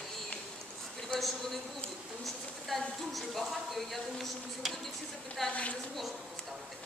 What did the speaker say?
І сподіваюся, що вони будуть, тому що запитань дуже багато, і я думаю, що ми сьогодні всі запитання не зможемо поставити.